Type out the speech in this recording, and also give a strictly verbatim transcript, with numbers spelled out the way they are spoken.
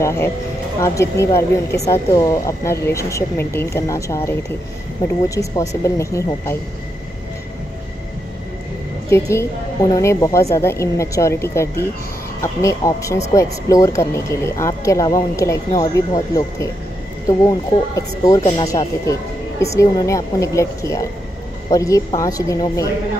है। आप जितनी बार भी उनके साथ अपना रिलेशनशिप मेंटेन करना चाह रहे थे, बट वो चीज़ पॉसिबल नहीं हो पाई, क्योंकि उन्होंने बहुत ज़्यादा इमेच्योरिटी कर दी अपने ऑप्शंस को एक्सप्लोर करने के लिए। आपके अलावा उनके लाइफ में और भी बहुत लोग थे, तो वो उनको एक्सप्लोर करना चाहते थे, इसलिए उन्होंने आपको निगलेक्ट किया। और ये पाँच दिनों में।